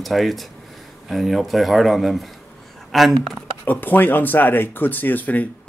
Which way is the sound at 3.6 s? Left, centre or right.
Left.